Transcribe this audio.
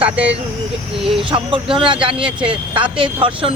তাদের সম্বর্ধনা জানিয়েছে, তাতে ধর্ষণ।